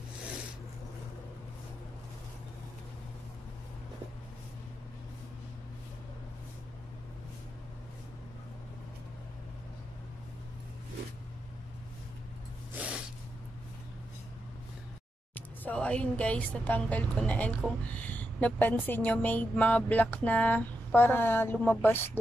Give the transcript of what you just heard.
So, ayun guys, natanggal ko na. And kung napansin nyo, may mga black na para lumabas.